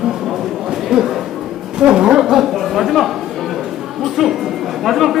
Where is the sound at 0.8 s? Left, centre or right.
Centre.